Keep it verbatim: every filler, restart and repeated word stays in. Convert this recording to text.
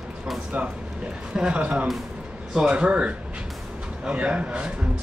It's fun stuff. Yeah. But, um, So I've heard. Okay, yeah. All right. And